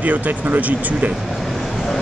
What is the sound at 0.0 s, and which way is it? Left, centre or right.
Speech, right.